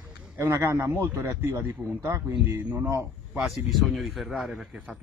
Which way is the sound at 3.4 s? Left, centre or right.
Centre.